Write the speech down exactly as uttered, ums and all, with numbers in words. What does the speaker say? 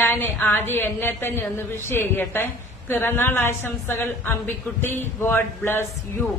ഞാൻ ആദ്യം എന്നെ തന്നെ ഒന്ന് വിഷ് ചെയ്യട്ടെ. പിറന്നാൾ ആശംസകൾ അമ്പിക്കുട്ടി, God bless you.